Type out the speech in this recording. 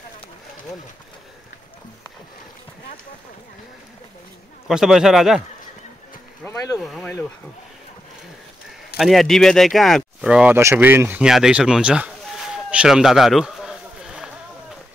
कस्तो भएछ राजा? रमाइलो भयो, रमाइलो भयो। अनि यहाँ डिबे दाइ कहाँ? र दर्शकवृन्द यहाँ देखिसक्नुहुन्छ श्रमदाताहरू।